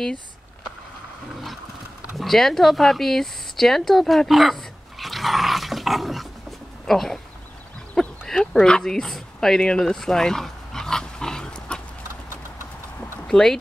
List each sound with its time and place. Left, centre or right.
2.1 s speech: centre
7.9 s a sound: centre
13.3 s speech: centre